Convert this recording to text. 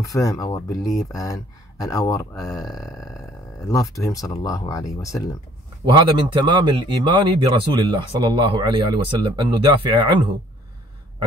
Confirm our belief and our love to him sallallahu alayhi wasallam. وهذا من تمام الإيمان برسول الله صلى الله عليه وسلم أن ندافع عنه.